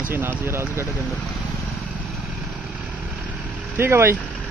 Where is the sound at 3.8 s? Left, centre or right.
Right.